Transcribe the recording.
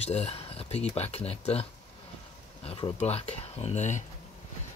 A piggyback connector for a black on there.